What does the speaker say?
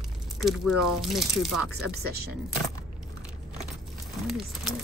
Goodwill mystery box obsession. What is this?